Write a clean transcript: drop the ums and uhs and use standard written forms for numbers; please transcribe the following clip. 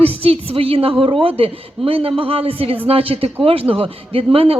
Пустіть свої нагороди. Ми намагалися відзначити кожного. Від мене.